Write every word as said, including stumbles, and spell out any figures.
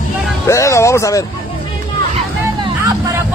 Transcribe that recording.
Bueno, vamos a ver.